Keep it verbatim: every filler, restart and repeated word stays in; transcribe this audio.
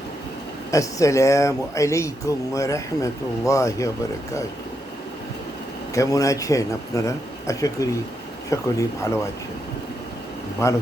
আসসালামু আলাইকুম রহমতুল্লাহ বারাকাতুহু। কেমন আছেন আপনারা? আশা করি সকলেই ভালো আছেন। ভালো।